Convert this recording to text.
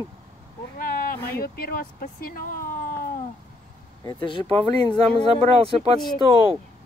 Ура! Мое перо спасено! Это же павлин забрался под стол.